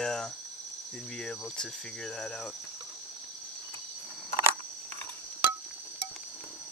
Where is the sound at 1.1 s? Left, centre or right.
Centre.